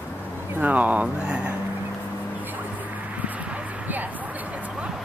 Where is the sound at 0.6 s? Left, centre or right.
Right.